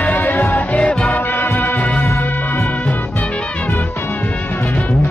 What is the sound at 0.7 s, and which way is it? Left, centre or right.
Music, centre.